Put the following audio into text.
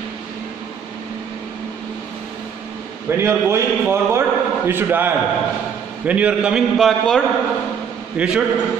When you are going forward, you should add. When you are coming backward, you should